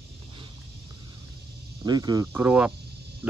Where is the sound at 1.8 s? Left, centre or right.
Centre.